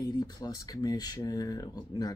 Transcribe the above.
80 plus commission. Well, not